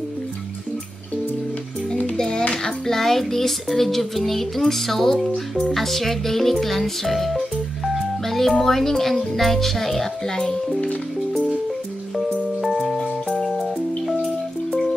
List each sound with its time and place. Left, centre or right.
2.1 s music: centre
2.5 s a child's voice: centre
5.6 s music: centre
10.3 s a child's voice: centre
12.6 s music: centre